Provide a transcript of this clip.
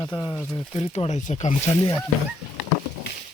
आता तरी तोडायचं काम चालू आहे आपलं.